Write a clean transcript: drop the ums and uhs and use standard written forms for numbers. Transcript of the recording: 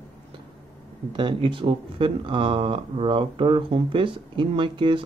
Then it's open router homepage. In my case,